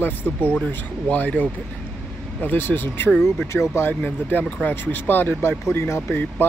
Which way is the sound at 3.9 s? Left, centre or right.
Left.